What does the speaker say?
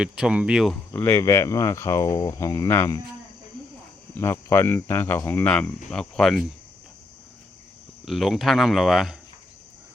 จุดชมวิวก็เลยแวะมาเข้าห้องน้ำ พักผ่อนนะเข้าห้องน้ำพักผ่อน หลงทางน้ำแล้ววะ